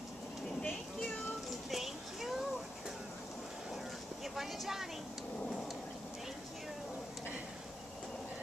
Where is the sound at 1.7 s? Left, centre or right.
Centre.